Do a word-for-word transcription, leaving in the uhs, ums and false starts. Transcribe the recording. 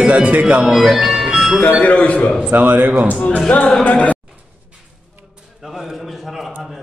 साथ ये काम हो गया। अस्सलाम वालेकुम।